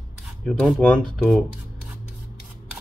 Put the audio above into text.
You don't want to